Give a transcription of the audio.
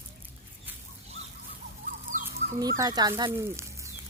พรุ่งนี้พระอาจารย์ท่าน